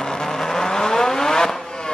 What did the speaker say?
(no speech)